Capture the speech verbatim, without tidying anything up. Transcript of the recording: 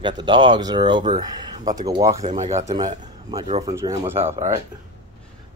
Got the dogs are over. I'm about to go walk them. I got them at my girlfriend's grandma's house, all right?